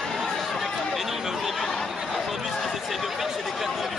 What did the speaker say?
Mais non, mais aujourd'hui, ce qu'ils essayent de faire, c'est des 4.